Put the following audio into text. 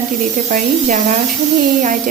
দিতে পারি, যারা আসলে এই আইটেম।